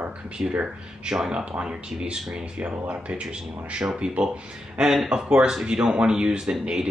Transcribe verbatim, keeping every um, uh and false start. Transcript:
Computer showing up on your T V screen if you have a lot of pictures and you wanna show people. And of course, if you don't wanna use the native